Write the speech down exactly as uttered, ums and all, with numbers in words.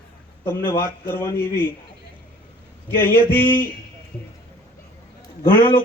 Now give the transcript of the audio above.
તમને વાત કરવાની એવી કે અહીંયાથી ઘણા લોકો.